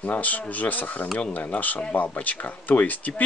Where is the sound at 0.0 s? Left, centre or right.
Left.